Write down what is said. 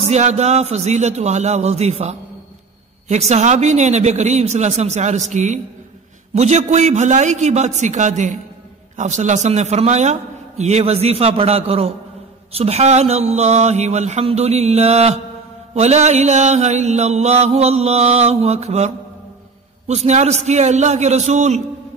ज़्यादा फजीलत वाला वज़ीफ़ा। एक सहाबी ने नबी करीम सल्लल्लाहु अलैहि वसल्लम से अर्ज़ की, मुझे कोई भलाई की बात सिखा दें। आप सल्लल्लाहु अलैहि वसल्लम ने फरमाया, ये वज़ीफ़ा पढ़ा करो, सुब्हानल्लाहि वल्हम्दुलिल्लाह वला इलाहा इल्लल्लाह वल्लाहु अकबर। उसने अर्ज़ किया, अल्लाह के रसूल,